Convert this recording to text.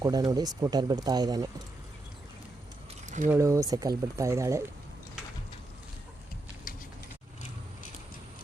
ಕೂಡ ನೋಡಿ ಸ್ಕೂಟರ್ ಬಿಡ್ತಾ ಇದ್ದಾನೆ. ಇವಳು ಸೈಕಲ್ ಬಿಡ್ತಾ ಇದ್ದಾಳೆ.